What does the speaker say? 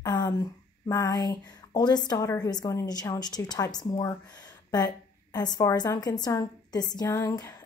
My oldest daughter, who is going into challenge 2, types more, but as far as I'm concerned, this young,